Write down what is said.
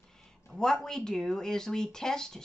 What we do is we test